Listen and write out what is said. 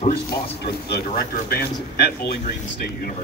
Bruce Moss, the Director of Bands at Bowling Green State University.